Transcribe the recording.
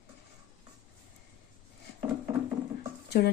చూడండి.